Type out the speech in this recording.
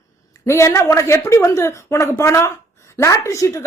நீ என்ன, உனக்கு எப்படி வந்து உனக்கு பணம்? லாட்டரி சீட்டு.